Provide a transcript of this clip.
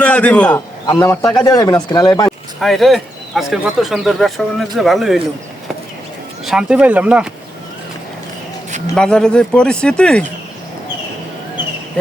দিব। আপনি আমার টাকা দিয়ে যাবেন আজকে, নাহলে। হাই রে, আজকে কত সুন্দর ব্যবসা বাণিজ্য, ভালো হইল, শান্তি পাইলাম না। বাজারে যে পরিস্থিতি।